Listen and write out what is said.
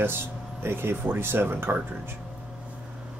AK-47 cartridge.